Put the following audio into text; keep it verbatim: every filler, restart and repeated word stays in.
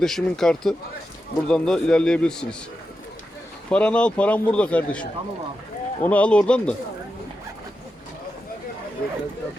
Kardeşimin kartı. Buradan da ilerleyebilirsiniz. Paranı al, param burada kardeşim. Tamam abi. Onu al oradan da.